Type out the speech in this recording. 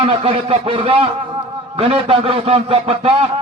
आखाड्याचा पोरगा गणेश डांगरवसांचा पट्टा.